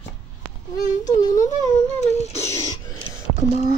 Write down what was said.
Come on.